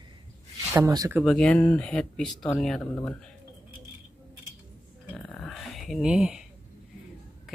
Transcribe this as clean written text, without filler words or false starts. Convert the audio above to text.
Kita masuk ke bagian head pistonnya teman-teman. Nah, ini.